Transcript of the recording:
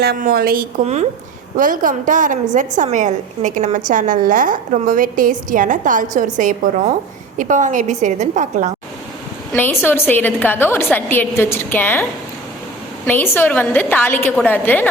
அஸ்ஸலாமு அலைக்கும். Welcome to RMZ சமையல். இன்றைக்கி நம்ம சேனலில் ரொம்பவே டேஸ்டியான தால்சோறு செய்ய போகிறோம். இப்போ வாங்க எப்படி செய்கிறதுன்னு பார்க்கலாம். நெய் சோறு செய்கிறதுக்காக ஒரு சட்டி எடுத்து வச்சுருக்கேன். நெய் சோறு வந்து தாளிக்கக்கூடாது.